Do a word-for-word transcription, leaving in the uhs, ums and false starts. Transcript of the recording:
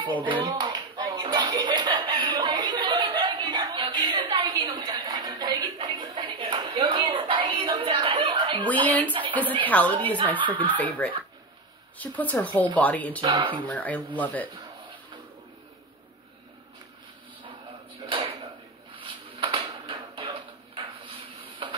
Full, dude. Wheein's physicality is my freaking favorite. She puts her whole body into her humor. I love it.